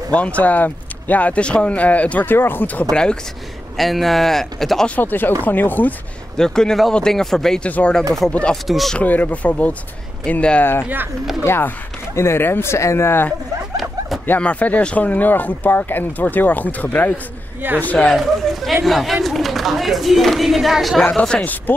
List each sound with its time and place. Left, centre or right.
0.1 s speech: centre
2.9 s speech: centre
3.7 s speech: centre
4.8 s speech: left
6.3 s speech: centre
7.6 s speech: centre
8.6 s speech: centre
8.9 s speech: left
10.6 s speech: left
14.2 s speech: left
17.6 s speech: right
18.0 s speech: centre
21.2 s speech: centre